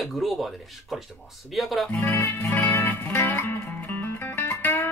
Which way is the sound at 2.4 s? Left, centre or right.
Left.